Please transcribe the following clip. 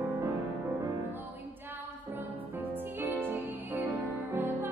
Blowing down from 15G.